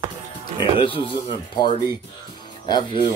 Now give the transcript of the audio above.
Yeah, this was in a party after.